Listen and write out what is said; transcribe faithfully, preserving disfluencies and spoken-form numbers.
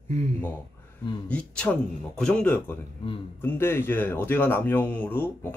음. 뭐 음. 이천 뭐 그 정도였거든요. 음. 근데 이제 어디가 남영으로 뭐.